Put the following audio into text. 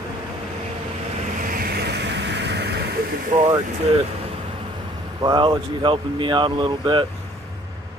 Looking forward to biology helping me out a little bit.